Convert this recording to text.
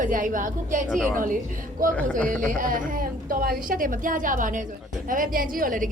ကြကြီးပါ။အခုပြန်ကြည့်ရင်တော့လေကိုယ့်ကိုဆိုရင်လေအဲဟဲတော်ပါပြီရှက်တယ်မပြကြပါနဲ့ဆိုဒါပေမဲ့ပြန်ကြည့်တော့လေ။